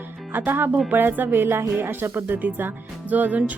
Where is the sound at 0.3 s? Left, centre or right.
Right.